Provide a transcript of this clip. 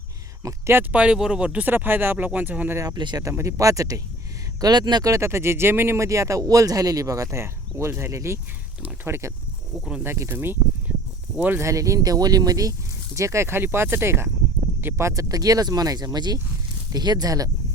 मग त्याच पाळीबरोबर दुसरा फायदा आपला कोणचा होणार आहे? आपल्या शेतामध्ये पाचट आहे. कळत न कळत आता जे जमिनीमध्ये आता ओल झालेली बघा, तयार ओल झालेली, तुम्हाला थोडक्यात उकरून दाखवतो मी. ओल झालेली आणि त्या ओलीमध्ये जे काय खाली पाचट आहे का, ते पाचट तर गेलंच म्हणायचं, म्हणजे ते हेच झालं.